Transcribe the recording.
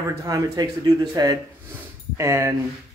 Time it takes to do this head, and